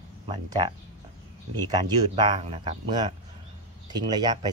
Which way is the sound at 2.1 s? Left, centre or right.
Centre.